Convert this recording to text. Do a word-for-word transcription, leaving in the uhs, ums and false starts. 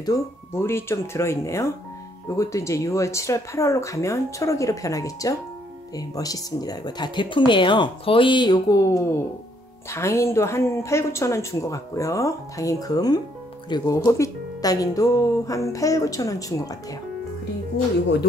도 물이 좀 들어있네요. 요것도 이제 유월, 칠월, 팔월로 가면 초록이로 변하겠죠? 네, 멋있습니다. 이거 다 대품이에요. 거의 요거 당인도 한 팔, 구천 원 준 것 같고요. 당인 금, 그리고 호빗 당인도 한 팔, 구천 원 준 것 같아요. 그리고 요거